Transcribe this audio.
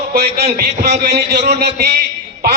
કોઈ કન ભીખ માંગવાની જરૂર નથી.